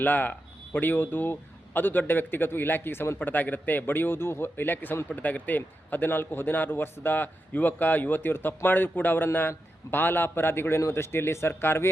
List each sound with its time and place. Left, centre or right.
0.0 s a man's voice: left